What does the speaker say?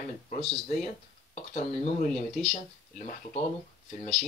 ال process دي أكتر من ال memory limitation اللي محطوطة له في ال machine.